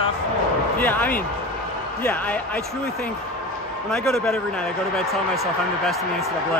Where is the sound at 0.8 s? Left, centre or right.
Centre.